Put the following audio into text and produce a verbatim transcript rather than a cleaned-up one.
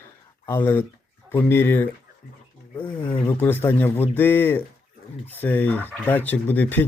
Але по мірі е, використання води цей датчик буде.